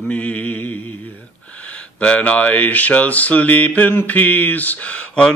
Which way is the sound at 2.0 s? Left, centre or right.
Left.